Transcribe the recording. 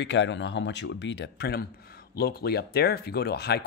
I don't know how much it would be to print them locally up there. If you go to a high